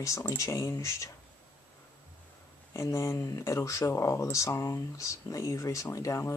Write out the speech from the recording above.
Recently changed, and then it'll show all the songs that you've recently downloaded.